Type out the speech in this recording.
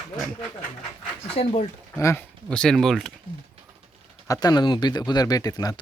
Usain Bolt. ಹಾಂ, Usain Bolt ಅತ್ತನದು ಪುದರ್ ಬೇಟೆತ್ತು.